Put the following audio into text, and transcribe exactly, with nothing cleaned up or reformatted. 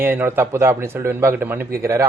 என்னோட தப்பு தான் அப்படின்னு சொல்லிட்டு வெண்பா கிட்ட மன்னிப்பு கேட்கிறாரு.